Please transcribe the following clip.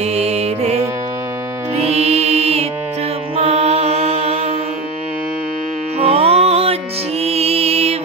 मेरे प्रीतमा हो।